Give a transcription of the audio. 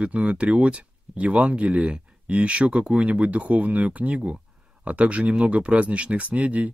Цветную триодь, Евангелие и еще какую-нибудь духовную книгу, а также немного праздничных снедей.